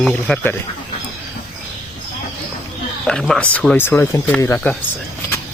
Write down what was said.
নির্ভর করে। আর মাছ ছড়াই ছড়াই কিন্তু এই রাখা আছে।